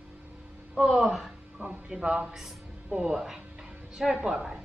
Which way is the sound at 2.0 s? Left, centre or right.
Right.